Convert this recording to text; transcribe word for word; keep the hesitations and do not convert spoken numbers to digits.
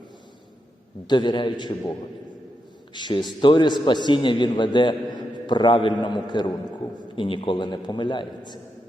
Довіряючи Богові, що історію спасіння Він веде в правильному керунку і ніколи не помиляється.